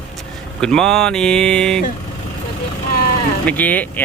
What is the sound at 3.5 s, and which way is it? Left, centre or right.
Speech, centre.